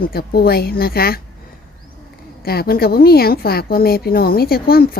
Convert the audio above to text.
ก็ป่วยนะคะ กะเพิ่นก็บ่มีหยังฝากพ่อแม่พี่น้อง มีแต่ความ